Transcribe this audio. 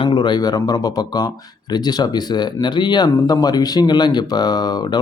Bangalore highway ரொம்ப ரொம்ப பக்கம், ரெஜிஸ்டர் ஆஃபீஸு, நிறைய இந்த மாதிரி விஷயங்கள்லாம் இங்கே இப்போ.